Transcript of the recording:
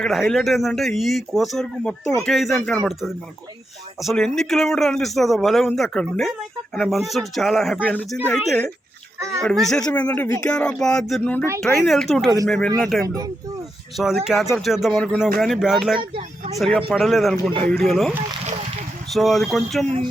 ఇక్కడ హైలైట్ ఏంటంటే ఈ కోసరకు మొత్తం ఒకే విధంగా కనబడుతుంది మనకు. అసలు ఎన్ని కిలోమీటర్ అనిపిస్తుందో భలే ఉంది అక్కడ నుండి. అంటే మనసుకు చాలా హ్యాపీ అనిపించింది. అయితే ఇక్కడ విశేషం ఏంటంటే వికారాబాద్ నుండి ట్రైన్ వెళ్తూ ఉంటుంది మేము వెళ్ళిన టైంలో. సో అది క్యాచప్ చేద్దాం అనుకున్నాం కానీ బ్యాడ్ లక్ సరిగా పడలేదు అనుకుంటా వీడియోలో. సో అది కొంచెం.